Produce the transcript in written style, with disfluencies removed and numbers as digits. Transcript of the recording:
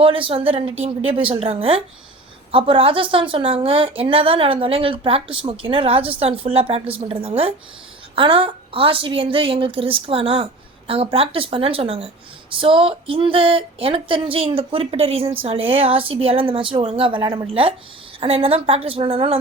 Police வந்து ரெண்டு டீம்கிட்டே போய் சொல்கிறாங்க. அப்போ ராஜஸ்தான் சொன்னாங்க, என்ன தான் நடந்தாலும் எங்களுக்கு ப்ராக்டிஸ் முக்கியம்னு ராஜஸ்தான் ஃபுல்லாக ப்ராக்டிஸ் பண்ணிருந்தாங்க. ஆனால் ஆர்சிபி வந்து எங்களுக்கு ரிஸ்க் வேணாம், நாங்கள் ப்ராக்டிஸ் பண்ணேன்னு சொன்னாங்க. ஸோ இந்த எனக்கு தெரிஞ்சு இந்த குறிப்பிட்ட ரீசன்ஸ்னாலே ஆர்சிபியால் அந்த மேட்ச்சில் ஒழுங்காக விளையாட முடியல. ஆனால் என்ன தான் ப்ராக்டிஸ் பண்ணாலும்.